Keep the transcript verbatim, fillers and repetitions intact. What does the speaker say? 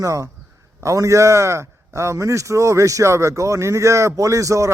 ಅವನಿಗೆ ಮಿನಿಸ್ಟ್ರು ವೇಶ್ಯ ಆಗಬೇಕು, ನಿನಗೆ ಪೊಲೀಸವರು.